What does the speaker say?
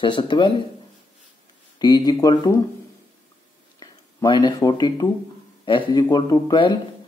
6 7 42, T is equal to -42, S is equal to 12।